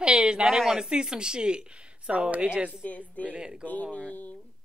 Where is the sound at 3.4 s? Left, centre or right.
Right.